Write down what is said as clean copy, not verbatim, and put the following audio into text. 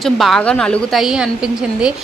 బాగా నలుగుతాయి అనిపించింది.